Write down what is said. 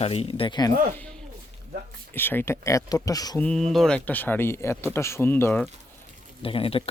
শাড়ি দেখেন, এই শাড়িটা এতটা সুন্দর একটা শাড়ি, এতটা সুন্দর। দেখেন এটা।